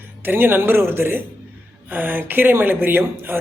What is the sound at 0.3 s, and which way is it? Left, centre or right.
Speech, right.